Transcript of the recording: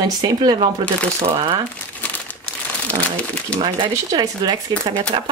Sempre levar um protetor solar. Ai, o que mais? Ai, deixa eu tirar esse durex que ele tá me atrapalhando.